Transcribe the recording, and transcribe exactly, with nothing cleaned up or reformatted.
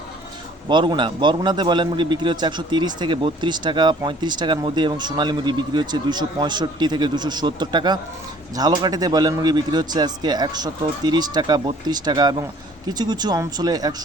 Barguna, বরগুনাতে broiler মুরগি বিক্রি হচ্ছে একশো তিরিশ থেকে বত্রিশ টাকা, পঁয়ত্রিশ টাকার মধ্যে এবং সোনালী মুরগি বিক্রি হচ্ছে দুশো পঁয়ষট্টি থেকে দুশো সত্তর টাকা। ঝালকাঠিতে ব্রয়লার মুরগি বিক্রি হচ্ছে আজকে একশত তিরিশ টাকা, বত্রিশ টাকা এবং কিছু কিছু অঞ্চলে একশো।